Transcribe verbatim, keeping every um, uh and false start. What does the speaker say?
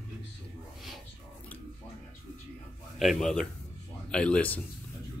Hey, Mother. Hey, listen.